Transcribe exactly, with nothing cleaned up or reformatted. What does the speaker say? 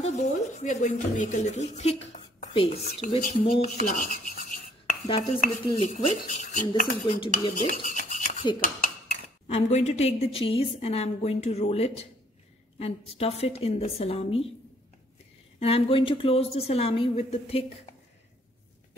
Another bowl, we are going to make a little thick paste with more flour. That is little liquid, and this is going to be a bit thicker. I'm going to take the cheese and I'm going to roll it and stuff it in the salami. And I'm going to close the salami with the thick